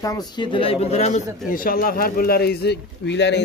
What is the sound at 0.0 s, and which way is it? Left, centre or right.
Speech, centre.